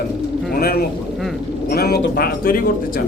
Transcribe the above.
মনের মতো, মনের মতো তৈরি করতে চান।